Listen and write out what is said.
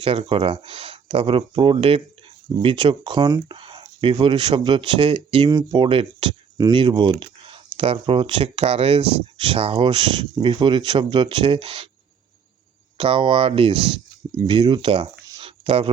করা। তারপরে প্রুডেন্ট বিচক্ষণ, বিপরীত শব্দ হচ্ছে ইমপ্রুডেন্ট নির্বোধ। তারপর হচ্ছে কারেজ সাহস, বিপরীত শব্দ হচ্ছে কাওয়ার্ডিস ভীরুতা। তারপর।